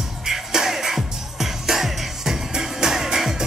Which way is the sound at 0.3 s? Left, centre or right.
Centre.